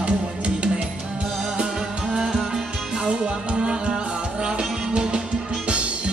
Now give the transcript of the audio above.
ที่แต่ง เอาว่ามา รำวง